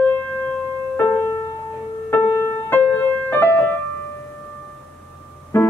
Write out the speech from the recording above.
(no speech)